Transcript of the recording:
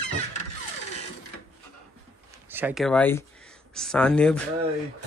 शाकिर भाई, सानिब।